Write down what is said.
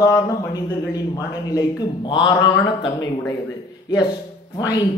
மனிதர்களின் மனநிலைக்கு மாறான தன்மை உடையது. Yes, fine.